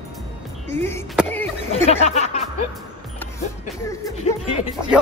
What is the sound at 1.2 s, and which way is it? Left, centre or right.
Speech, centre.